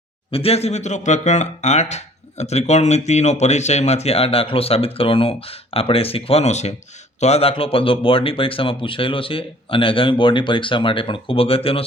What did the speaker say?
વિદ્યાર્થી મિત્રો, પ્રકરણ 8 ત્રિકોણમિતિનો પરિચયમાંથી આ દાખલો સાબિત કરવાનો આપણે શીખવાનો છે. તો આ દાખલો બોર્ડની પરીક્ષામાં પૂછાયેલો છે અને આગામી બોર્ડની પરીક્ષા માટે પણ ખૂબ અગત્યનો.